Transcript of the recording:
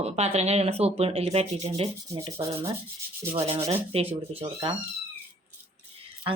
പാത്രം കഴുകുന്ന സോപ്പ് ഇതിൽ പറ്റിയിട്ടുണ്ട്. എന്നിട്ടിപ്പോൾ അതൊന്ന് ഇതുപോലെ അങ്ങോട്ട് തേച്ച് പിടിപ്പിച്ച് കൊടുക്കാം.